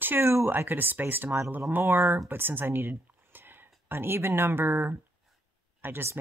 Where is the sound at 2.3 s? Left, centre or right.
Right.